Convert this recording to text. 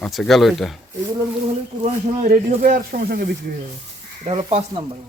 আচ্ছা, গেল এটা। এগুলো গরু হলে কুরবানির সময় রেডি হবে আর সঙ্গে সঙ্গে বিক্রি হয়ে যাবে। এটা হলো 5 নাম্বার।